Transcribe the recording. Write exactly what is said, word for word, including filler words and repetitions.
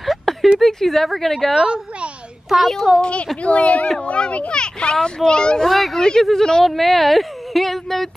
Do you think she's ever gonna go? Papa can't do it anymore. Papa. Look, Lucas is an old man. He has no